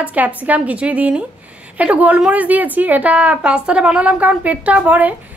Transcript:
Capsicum কিছুই দিইনি, একটু গোলমরিচ দিয়েছি। এটা পাস্তাটা বানালাম কারণ পেটটাও ভরে।